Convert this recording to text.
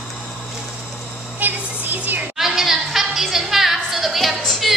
Hey, this is easier. I'm gonna cut these in half so that we have two.